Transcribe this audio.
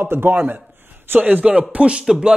The garment. So it's going to push the blood.